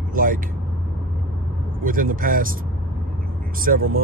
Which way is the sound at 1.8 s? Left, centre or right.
Right.